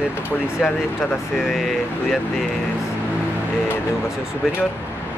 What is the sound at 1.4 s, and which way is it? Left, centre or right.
Speech, centre.